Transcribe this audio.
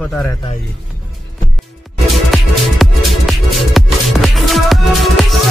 होता रहता है ये।